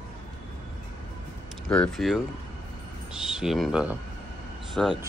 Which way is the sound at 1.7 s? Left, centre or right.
Centre.